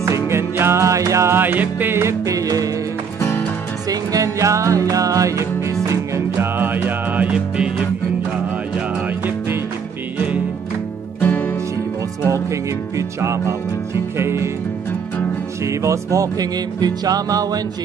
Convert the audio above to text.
Singen ja, ja, yippie, yippie, yay. Singen ja, ja, yippie, singen ja, ja, yippie, yippie, ja, ja, yippie, yippie, yay. She was walking in pyjama when she came. She was walking in pyjama when she